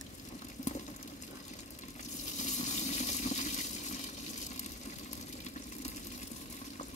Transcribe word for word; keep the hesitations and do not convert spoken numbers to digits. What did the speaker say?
(no speech)